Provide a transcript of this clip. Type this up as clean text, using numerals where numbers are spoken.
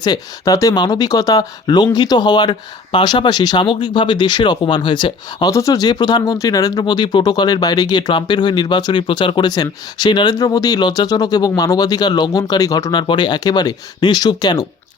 তাতে মানবিকতা লঙ্ঘিত হওয়ার পাশাপাশি সামগ্রিকভাবে দেশের অপমান হয়েছে। অথচ যে প্রধানমন্ত্রী নরেন্দ্র মোদী প্রোটোকলের বাইরে গিয়ে ট্রাম্পের হয়ে নির্বাচনী প্রচার করেছেন, সেই নরেন্দ্র মোদী লজ্জাজনক এবং মানবাধিকার লঙ্ঘনকারী ঘটনার পরে একেবারে নিশ্চুপ কেন?